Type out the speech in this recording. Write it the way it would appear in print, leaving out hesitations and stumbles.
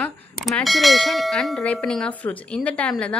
Maturation and ripening of fruits. இந்த டைமில் தான்.